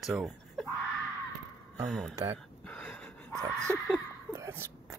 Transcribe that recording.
So, I don't know what that's.